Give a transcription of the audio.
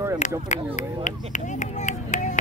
Sorry, I'm jumping in your way.